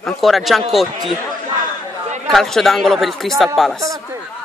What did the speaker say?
Ancora Giancotti, calcio d'angolo per il Crystal Palace.